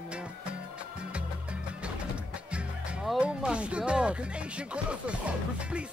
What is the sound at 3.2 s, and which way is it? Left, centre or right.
Speech, right.